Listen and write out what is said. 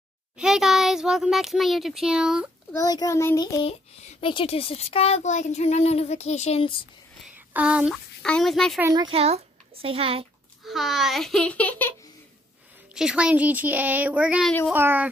Hey guys, welcome back to my YouTube channel, LilyGirl98. Make sure to subscribe, like, and turn on notifications. I'm with my friend Raquel. Say hi. Hi. She's playing GTA. We're gonna do our